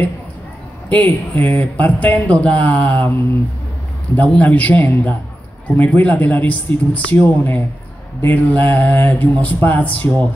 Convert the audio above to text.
E partendo da una vicenda come quella della restituzione di uno spazio